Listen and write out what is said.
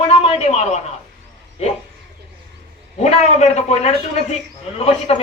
કોના માટે મારવાના આવે? એ ગુના વગર તો કોઈ નડતું નથી, તો પછી તમે.